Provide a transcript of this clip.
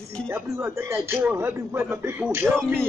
Everywhere that I go, everywhere my people hail me.